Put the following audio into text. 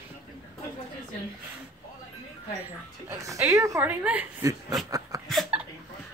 Talk to you soon. Bye. Are you recording this? Yeah.